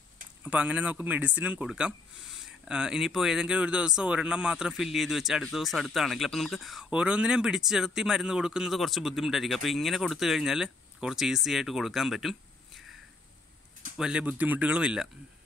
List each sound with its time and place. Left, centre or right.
0.4 s speech: centre
13.9 s speech: centre